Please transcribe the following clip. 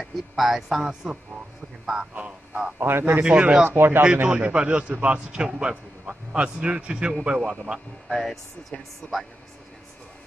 134伏，4800。啊。啊。 134 volts, 你可以做 4,800. 168 4500伏的吗？啊，4500瓦的吗？哎，4400，应该是4400吧。